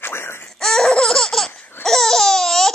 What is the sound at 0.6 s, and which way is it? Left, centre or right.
Laughter, centre.